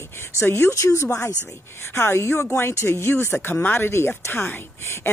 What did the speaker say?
So you choose wisely how you're going to use the commodity of time.